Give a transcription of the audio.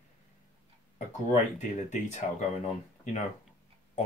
A great deal of detail going on, you know, on.